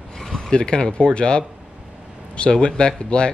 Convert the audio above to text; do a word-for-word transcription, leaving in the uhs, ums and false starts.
Did a kind of a poor job. So I went back with black.